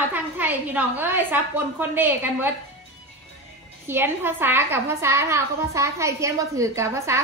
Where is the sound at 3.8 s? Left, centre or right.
Centre.